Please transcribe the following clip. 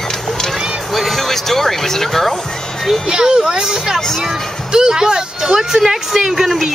Wait, who is Dory? Was it a girl? Yeah, Dory was that weird. What's the next name gonna be?